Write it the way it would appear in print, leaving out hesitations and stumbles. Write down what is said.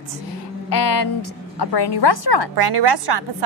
And a brand new restaurant. Brand new restaurant.